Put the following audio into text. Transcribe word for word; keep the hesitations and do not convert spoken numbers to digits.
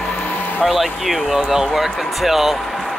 are like you, well, they'll work until